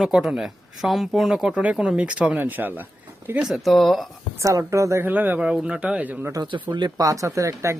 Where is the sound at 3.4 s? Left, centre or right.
Centre.